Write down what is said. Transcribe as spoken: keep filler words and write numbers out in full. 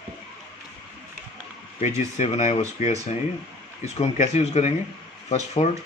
Pages से बनाए हुए स्क्वायर्स हैं ये। इसको हम कैसे यूज़ करेंगे? First fold.